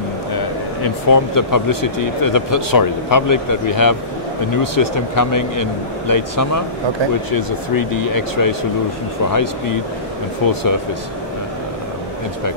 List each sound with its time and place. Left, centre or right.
0.8 s speech: left